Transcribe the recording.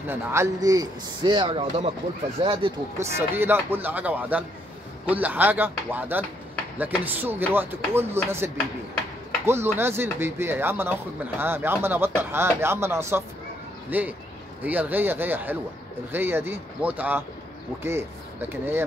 إحنا نعلي السعر ادام الكلفة زادت والقصه دي، لا، كل حاجة وعدلها، كل حاجة وعدلها. لكن السوق دلوقتي كله نازل بيبيع، كله نازل بيبيع. يا عم أنا اخرج من حام، يا عم أنا أبطل حام، يا عم أنا اصفي. ليه؟ هي الغيه غيه حلوة، الغيه دي متعه وكيف، لكن هي.